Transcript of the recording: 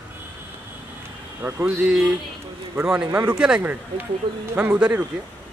Rakul ji good morning. Ma'am रुकिए ना एक मिनट, मैम उधर ही रुकिए।